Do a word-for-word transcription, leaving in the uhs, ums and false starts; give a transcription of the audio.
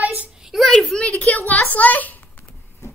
You ready for me to kill Wesley?